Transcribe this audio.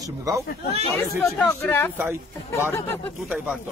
Utrzymywał, ale rzeczywiście tutaj warto, tutaj warto.